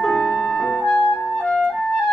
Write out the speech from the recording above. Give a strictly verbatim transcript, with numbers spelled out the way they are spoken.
(no speech)